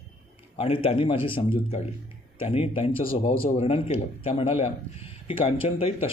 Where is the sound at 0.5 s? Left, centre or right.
Left.